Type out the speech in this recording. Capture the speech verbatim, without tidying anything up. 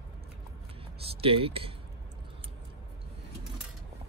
Steak.